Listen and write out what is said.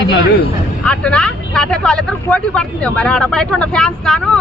అట్టనా? అటైతే వాళ్ళిద్దరు పోటీ పడుతుంది మరి. ఆడ బయట ఉన్న ఫ్యాన్స్ గాను.